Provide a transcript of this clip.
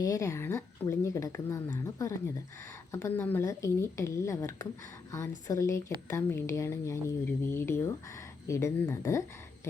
പേരാണ് ഒളിഞ്ഞു കിടക്കുന്നതെന്നാണ് പറഞ്ഞത്. അപ്പം നമ്മൾ ഇനി എല്ലാവർക്കും ആൻസറിലേക്ക് എത്താൻ വേണ്ടിയാണ് ഞാൻ ഈ ഒരു വീഡിയോ ഇടുന്നത്.